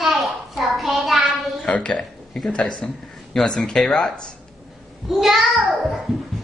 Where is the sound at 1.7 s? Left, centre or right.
Centre.